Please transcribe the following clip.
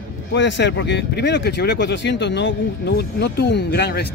Puede ser, porque primero que el Chevrolet 400 no tuvo un gran